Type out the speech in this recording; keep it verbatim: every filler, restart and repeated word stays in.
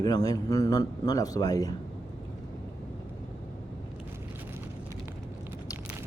พี่น้องเอ้ยนอนนอนหลับสบายดี